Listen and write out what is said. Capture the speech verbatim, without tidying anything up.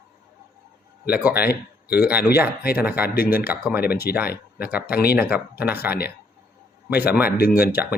แล้วก็หรืออนุญาตให้ธนาคารดึงเงินกลับเข้ามาในบัญชีได้นะครับ ทั้งนี้นะครับธนาคารเนี่ย ไม่สามารถดึงเงินจาก